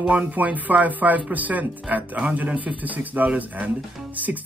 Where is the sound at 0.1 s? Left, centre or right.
Right.